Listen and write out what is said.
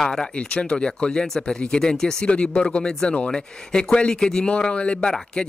ARA, il centro di accoglienza per richiedenti asilo di Borgo Mezzanone, e quelli che dimorano nelle baracche.